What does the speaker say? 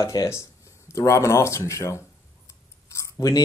Podcast. The Robin Austin Show. We need.